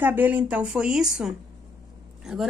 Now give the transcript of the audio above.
Cabelo, então, foi isso? Agora.